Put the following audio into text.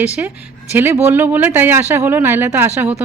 এসে ছেলে বললো বলে তাই আসা হলো, নাইলে তো আসা হতো।